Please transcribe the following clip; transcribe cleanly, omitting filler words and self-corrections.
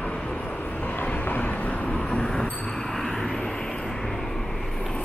(no speech)